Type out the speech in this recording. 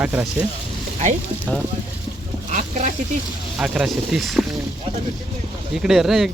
1100. आहे. हा. 1130. 1130. इकडे रे.